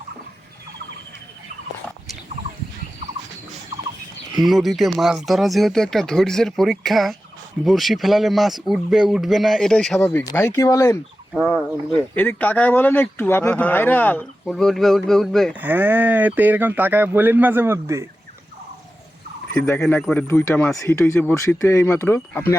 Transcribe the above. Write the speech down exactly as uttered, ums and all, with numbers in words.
নদীতে মাছ ধরা যেহেতু একটা ধৈর্যের পরীক্ষা, বড়শি ফেলালে মাছ উঠবে উঠবে না এটাই স্বাভাবিক। ভাই কি বলেন? হ্যাঁ উঠবে। এদিক তাকায় বলেন একটু, আপনি তো ভাইরাল। উঠবে উঠবে উঠবে উঠবে। হ্যাঁ, তো এরকম তাকায় বলেন মাঝে মধ্যে। এই দেখেন একবারে দুইটা মাছ হিট হয়েছে বড়শিতে এইমাত্র। আপনি।